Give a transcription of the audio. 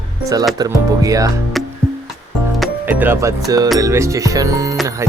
चला तर मग बघूया हैदराबादचं रेल्वे स्टेशन.